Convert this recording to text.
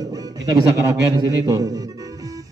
Kita bisa karaokean di sini tuh.